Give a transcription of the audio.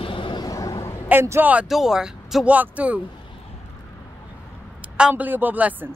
And draw a door to walk through unbelievable blessings.